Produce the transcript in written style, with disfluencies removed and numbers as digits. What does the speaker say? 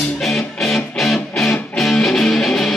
(no speech)